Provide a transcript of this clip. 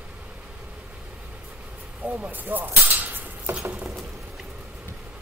Oh my God.